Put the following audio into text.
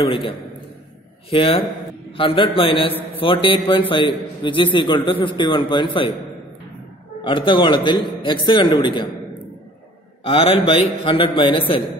കണ്ടുപിടിക്കാം. Here 100 minus 48.5 which is equal to 51.5. അടുത്ത കോളത്തിൽ X കണ്ടുപിടിക്കാം. RL by 100 minus L.